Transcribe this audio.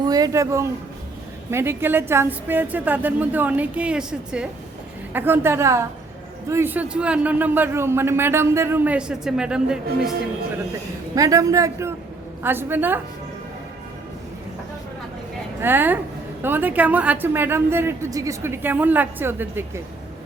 বুয়েট এবং মেডিকেলে চান্স পেয়েছে, তাদের মধ্যে অনেকেই এসেছে। এখন তারা 254 নম্বর রুম, মানে ম্যাডামদের রুমে এসেছে। ম্যাডামদের একটু মিষ্টি মুখ করাতে। ম্যাডামরা একটু আসবে না? হ্যাঁ, তোমাদের কেমন? আচ্ছা, ম্যাডামদের একটু জিজ্ঞেস করি কেমন লাগছে ওদের দেখে।